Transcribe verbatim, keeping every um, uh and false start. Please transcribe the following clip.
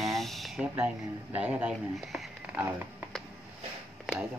Xếp đây nè, để ở đây nè. Ờ, để cho.